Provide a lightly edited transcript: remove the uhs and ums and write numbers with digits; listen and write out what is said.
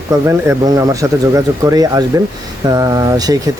করবেন এবং আমার সাথে যোগাযোগ করেই আসবেন। সেই ক্ষেত্রে।